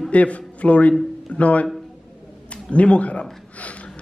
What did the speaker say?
F fluorine, 9 Nimak Haram.